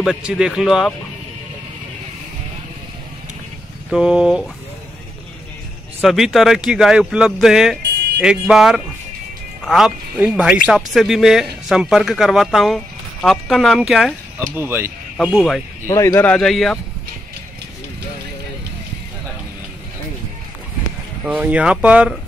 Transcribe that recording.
बच्ची देख लो आप। तो सभी तरह की गाय उपलब्ध है। एक बार आप इन भाई साहब से भी मैं संपर्क करवाता हूँ। आपका नाम क्या है? अब्बू भाई। अब्बू भाई, थोड़ा इधर आ जाइए आप। यहाँ पर।